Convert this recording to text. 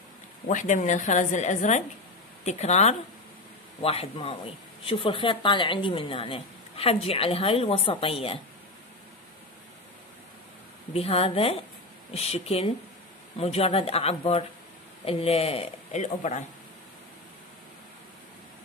واحدة من الخرز الأزرق، تكرار واحد ماوي. شوفوا الخيط طالع عندي من هنا، حجي على هاي الوسطية بهذا الشكل، مجرد أعبر الإبرة.